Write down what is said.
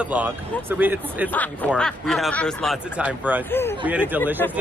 Vlog, so it's long form. There's lots of time for us. We had a delicious.